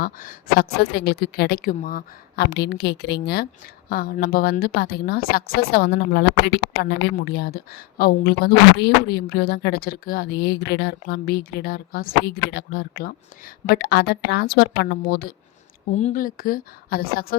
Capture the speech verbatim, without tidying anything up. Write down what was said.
Success எங்களுக்கு கிடைக்குமா அப்படின்னு கேட்குறீங்க. நம்ம வந்து பார்த்திங்கன்னா சக்ஸஸை வந்து நம்மளால் ப்ரிடிக்ட் பண்ணவே முடியாது. உங்களுக்கு வந்து ஒரே ஒரு எம்ப்ரியோ தான் கிடச்சிருக்கு. அது ஏ கிரேடாக இருக்கலாம், பி கிரேடாக இருக்கலாம், சி கிரேடாக கூட இருக்கலாம். பட் அதை ட்ரான்ஸ்ஃபர் பண்ணும்போது உங்களுக்கு அதை சக்ஸஸ்.